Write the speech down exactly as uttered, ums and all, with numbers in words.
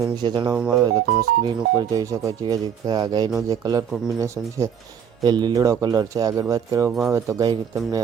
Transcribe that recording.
વિશે જણાવવામાં આવે તો તમે સ્ક્રીન ઉપર જોઈ શકો છો કે આ ગાયનો જે કલર કોમ્બિનેશન છે એ લીલડો કલર છે. આગળ વાત કરવામાં આવે તો ગાયની તમને.